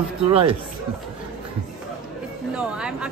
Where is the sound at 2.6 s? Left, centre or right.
Centre.